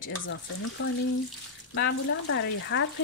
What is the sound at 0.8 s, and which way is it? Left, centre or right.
Speech, left.